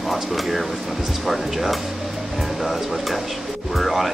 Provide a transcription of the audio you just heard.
Oxbo here with my business partner Jeff and his wife Dash. We're on an